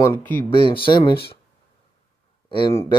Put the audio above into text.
Want to keep Ben Simmons, and